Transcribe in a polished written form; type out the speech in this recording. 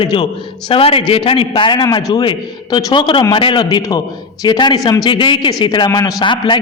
જો. સવારે જેઠાણી પારણામાં જુએ તો છોકરો મરેલો દીઠો. જેઠાણી સમજી ગઈ કે શીતળામાનો સાપ લાગ્યો.